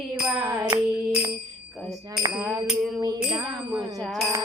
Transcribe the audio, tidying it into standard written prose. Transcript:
वारी. कसला फिरू मी दामचा.